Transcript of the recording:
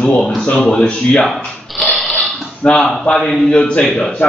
足我们生活的需要。那发电机就是这个，像。